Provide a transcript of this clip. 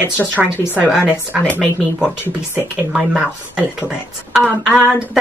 It's just trying to be so earnest and it made me want to be sick in my mouth a little bit. And